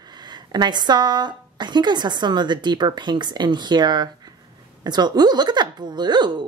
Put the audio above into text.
And I think I saw some of the deeper pinks in here as well. Ooh, look at that blue.